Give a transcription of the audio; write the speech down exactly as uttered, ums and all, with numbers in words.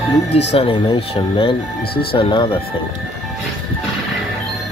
Look this animation, man. This is another thing.